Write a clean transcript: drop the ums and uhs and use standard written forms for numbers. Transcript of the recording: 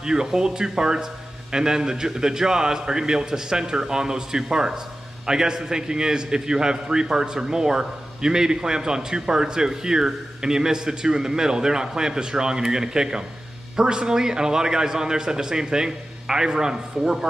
You hold two parts, and then the jaws are gonna be able to center on those two parts. I guess the thinking is if you have three parts or more, you may be clamped on two parts out here and you miss the two in the middle. They're not clamped as strong and you're gonna kick them. Personally, and a lot of guys on there said the same thing, I've run four parts.